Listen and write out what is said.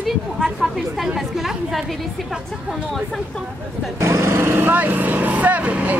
Pour rattraper le stun, parce que là, vous avez laissé partir pendant 5 temps le stun. 5, 7.